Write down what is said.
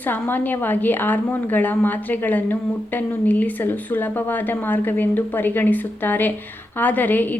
ಸಾಮಾನ್ಯವಾಗಿ ಹಾರ್ಮೋನ್ಗಳ ಮಾತ್ರೆಗಳನ್ನು ಮುಟ್ಟನ್ನು ನಿಲ್ಲಿಸಲು ಸುಲಭವಾದ ಮಾರ್ಗವೆಂದು ಪರಿಗಣಿಸುತ್ತಾರೆ. ಆದರೆ.